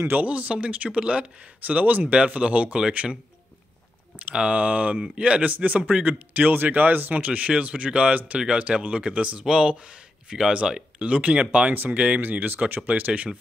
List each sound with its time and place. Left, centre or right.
0.1 s speech: right
1.6 s speech: right
2.1 s speech: right
4.4 s speech: right
5.0 s speech: right
5.4 s speech: right
10.6 s speech: centre
11.0 s speech: right
11.7 s speech: right